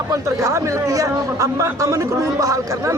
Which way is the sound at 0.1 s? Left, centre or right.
Right.